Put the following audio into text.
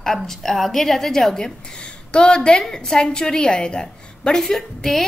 आप आगे जाते जाओगे तो then sanctuary आएगा। But if you